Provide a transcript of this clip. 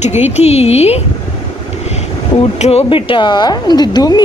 गई थी। उठो बेटा, दुदू।